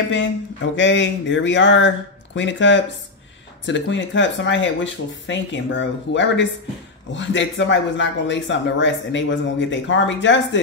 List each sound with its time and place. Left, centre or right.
0.7 s speech: left